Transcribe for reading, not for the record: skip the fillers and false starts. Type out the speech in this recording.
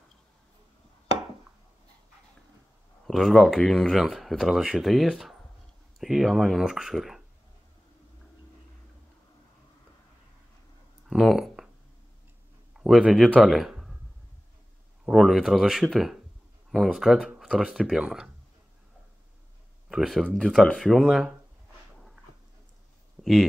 В зажигалке Unigent ветрозащита есть, и она немножко шире. Но у этой детали роль ветрозащиты, можно сказать, второстепенная. То есть эта деталь съемная, и